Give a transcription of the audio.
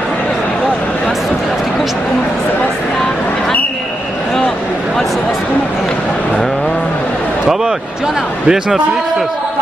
Egal, du hast so viel auf die Kusch bekommen von Sebastian und die anderen. Ja, also was kommen wir? Ja. Babak, Jana. Wer ist denn als nächstes?